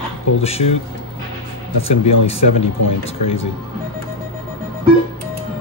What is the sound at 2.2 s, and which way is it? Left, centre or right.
Speech, centre.